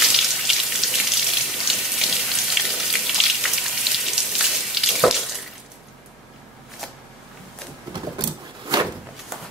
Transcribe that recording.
(no speech)